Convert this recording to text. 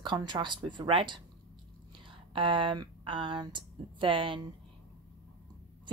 Contrast with red, and then.